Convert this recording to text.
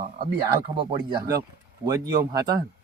અભી હાલ ખબર પડી જાય. એટલે ભુવાજી આમ હતા.